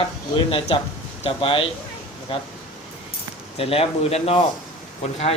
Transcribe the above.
มือด้านในจับไว้นะครับ เสร็จแล้วมือด้านนอกคนไข้